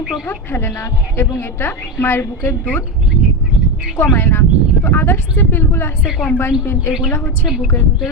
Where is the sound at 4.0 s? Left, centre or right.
Left.